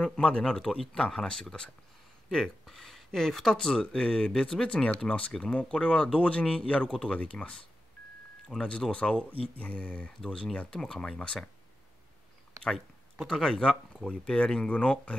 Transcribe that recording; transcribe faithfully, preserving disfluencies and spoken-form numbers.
までなると、一旦離してください。で、えー、ふたつ、えー、別々にやってますけども、これは同時にやることができます。同じ動作を、えー、同時にやっても構いません。はい。お互いがこういうペアリングの、